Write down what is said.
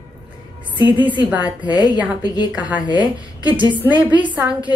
सीधी सी बात है, यहाँ पे ये कहा है कि जिसने भी सांख्य